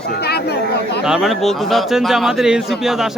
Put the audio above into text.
তার মানে বলতে চাচ্ছেন যে আমাদের এলসি পেঁয়াজ আসা।